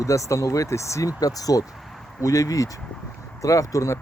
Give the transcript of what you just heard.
Буде становити 7500. Уявіть, трактор на